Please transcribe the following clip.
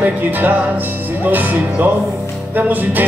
Με κοιτάς, ζητώ συγγνώμη, δεν μου ζητείς.